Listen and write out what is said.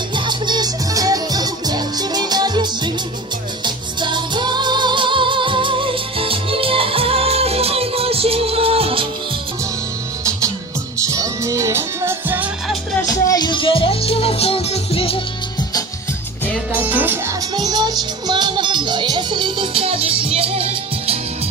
Меня ближе к сердцу, крепче меня держи. С тобой мне одной ночи мало. Черные глаза отражают горячего солнца свет. Мне такой одной ночи мало, но если ты скажешь нет.